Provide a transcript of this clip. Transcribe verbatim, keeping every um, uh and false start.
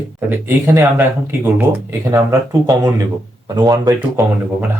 তাহলে এইখানে আমরা এখন কি করব? এখানে আমরা টু কমন নেব, মানে one by two common নেব, মানে।